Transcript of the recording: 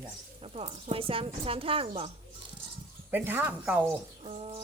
ครับพ่อห้วยสามทางบ่ เป็นทางเก่า อ๋อ